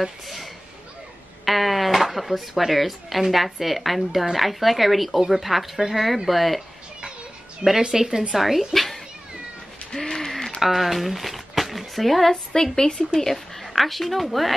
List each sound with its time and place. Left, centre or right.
1.4 s speech: centre
7.8 s speech: centre
9.9 s a sound: centre
10.6 s speech: centre
12.7 s speech: centre
13.2 s speech: centre